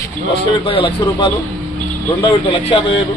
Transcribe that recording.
First విడతగా 1,00,000 రూపాయలు, రెండో విడత 1,50,000.